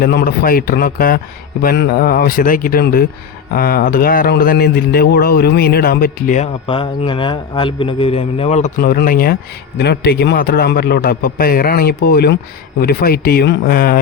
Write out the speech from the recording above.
നമ്മുടെ ഫൈറ്ററിനൊക്കെ ഇവൻ ആവശ്യതാക്കിയിട്ടുണ്ട്. അത് കാരണം കൊണ്ട് തന്നെ ഇതിന്റെ കൂടെ ഒരു മീൻ ഇടാൻ പറ്റില്ല. അപ്പോൾ ഇങ്ങനെ ആൽബിനോ ഗൗരാമിനെ വളർത്തുന്നവരുണ്ടെങ്കിൽ ഇതിനൊറ്റയ്ക്ക് മാത്രം ഇടാൻ പറ്റില്ല കേട്ടോ. അപ്പോൾ പെയറാണെങ്കിൽ പോലും ഇവർ ഫൈറ്റ് ചെയ്യും.